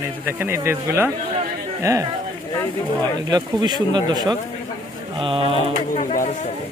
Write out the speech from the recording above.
এই যে দেখেন এই ড্রেসগুলো, হ্যাঁ, এগুলো খুবই সুন্দর দর্শক।